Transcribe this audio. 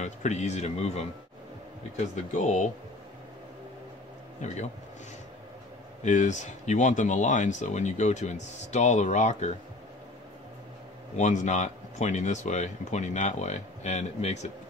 It's pretty easy to move them because the goal, there we go, is you want them aligned so when you go to install the rocker, one's not pointing this way and pointing that way, and it makes it